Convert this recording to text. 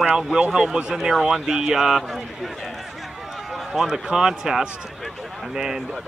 Around Wilhelm was in there on the contest, and then